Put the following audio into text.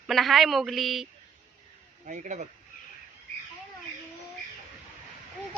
म्हणा हाय मोगली. हा, इकडे बघ.